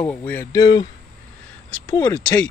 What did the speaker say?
What we'll do is pull the tape.